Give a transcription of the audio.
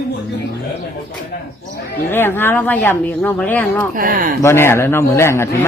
มื้อแลงหาเรามาย้ำอีกเนาะ มื้อแลงเนาะ ค่ะ บ่แน่แล้วเนาะ มื้อแลงอาจสิมา